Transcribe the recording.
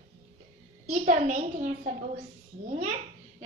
E também tem essa bolsinha, né?